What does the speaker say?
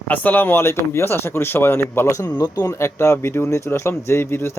আসসালামু আলাইকুম বিয়াস, আশা করি সবাই অনেক ভালো আছেন। নতুন একটা ভিডিও নিয়ে চলে আসলাম, যেই ভিডিও।